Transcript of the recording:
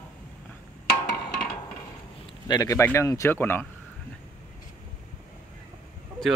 Đây là cái bánh đằng trước của nó. Chưa.